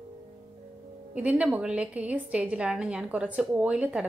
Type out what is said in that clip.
ഇതിന്റെ മുകളിലേക്ക് ഈ സ്റ്റേജിലാണ് ഞാൻ കുറച്ച് ഓയിൽ തട.